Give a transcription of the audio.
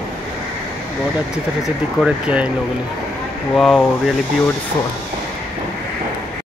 बहुत अच्छी तरह से डेकोरेट किया है इन लोगों ने। Wow, really beautiful.